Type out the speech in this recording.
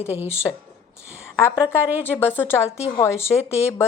રહી છે. આ પ્રકારે જે બસો ચાલતી હોય છે તે.